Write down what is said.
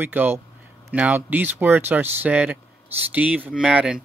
We go. Now, these words are said Steve Madden.